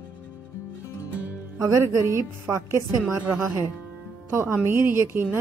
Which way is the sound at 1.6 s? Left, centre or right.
Right.